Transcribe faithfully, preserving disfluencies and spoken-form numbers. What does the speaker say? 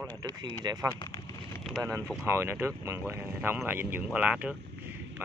Là trước khi để phân, chúng ta nên phục hồi nó trước bằng hệ thống là dinh dưỡng qua lá trước.